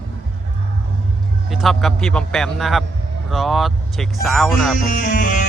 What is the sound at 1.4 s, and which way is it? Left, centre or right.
Speech, centre.